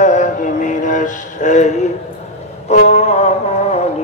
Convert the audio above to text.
من الشيطان.